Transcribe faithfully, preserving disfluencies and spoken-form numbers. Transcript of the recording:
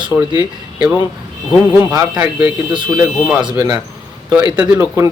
সর্দি এবং ঘুম ঘুম ভাব থাকবে, কিন্তু শুলে ঘুম আসবে না, তো ইত্যাদি লক্ষণ।